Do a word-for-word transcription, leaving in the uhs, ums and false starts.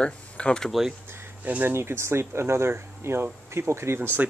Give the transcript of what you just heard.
Comfortably, and then you could sleep another, you know, people could even sleep.